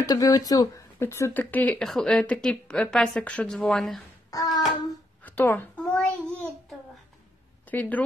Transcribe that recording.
Тобі оцю такий песик, що дзвони? Хто? Мої. Твій друг?